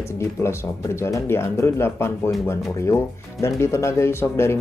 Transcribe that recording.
HD Plus sob, berjalan di Android 8.1 Oreo dan ditenagai sob dari